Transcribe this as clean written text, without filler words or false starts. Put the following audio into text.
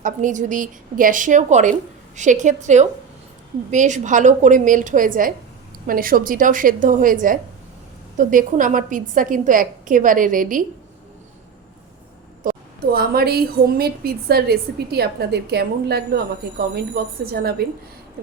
আপনি যদি গ্যাসেও করেন সেক্ষেত্রেও বেশ ভালো করে মেল্ট হয়ে যায়, মানে সবজিটাও সেদ্ধ হয়ে যায়। তো দেখুন আমার পিৎজা কিন্তু একেবারে রেডি। তো আমার এই হোমমেড পিৎজার রেসিপিটি আপনাদের কেমন লাগলো আমাকে কমেন্ট বক্সে জানাবেন।